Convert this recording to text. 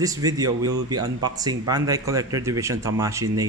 This video we will be unboxing Bandai Collector Division Tamashii.